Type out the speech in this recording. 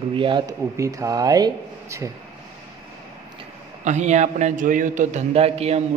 જરૂરિયાત ઊભી થાય છે. અહીં આપણે જોયું તો ધંધાકીય.